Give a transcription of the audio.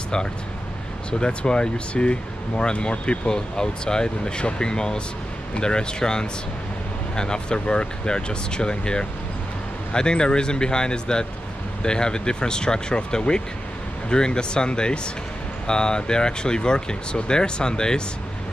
Start. So that's why you see more and more people outside in the shopping malls, in the restaurants, and after work they're just chilling here. I think the reason behind is that they have a different structure of the week. During the Sundays, they're actually working. So their Sundays